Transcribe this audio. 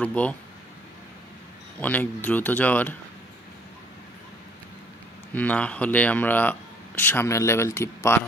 অনেক দ্রুত যাওয়ার, না হলে আমরা সামনের লেভেলটি পার।